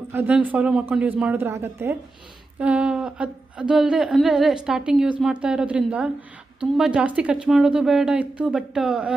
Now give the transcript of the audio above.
ಅದನ್ನು ಫಾಲೋ ಮಾಡ್ಕೊಂಡು ಯೂಸ್ ಮಾಡಿದ್ರೆ ಆಗತ್ತೆ. ಅದು ಅಲ್ಲದೆ ಅಂದರೆ ಅದೇ ಸ್ಟಾರ್ಟಿಂಗ್ ಯೂಸ್ ಮಾಡ್ತಾ ಇರೋದ್ರಿಂದ ತುಂಬ ಜಾಸ್ತಿ ಖರ್ಚು ಮಾಡೋದು ಬೇಡ ಇತ್ತು. ಬಟ್.